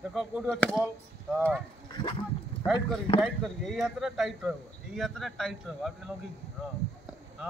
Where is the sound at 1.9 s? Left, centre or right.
Left.